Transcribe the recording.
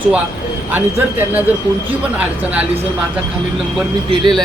पोचवा. आणि जर त्यांना जर कोणती पण अडचण आली तर माझा खाली नंबर मी दिलेला आहे.